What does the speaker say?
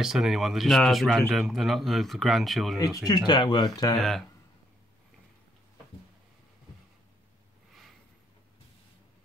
On anyone, they're just random. They're not the grandchildren. It's just how it worked out. Yeah.